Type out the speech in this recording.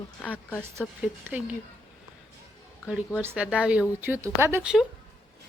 આકાશ સફેદ થઈ ગયું. ઘડીક વરસાદ આવે એવું થયું તું કા દક્ષુ?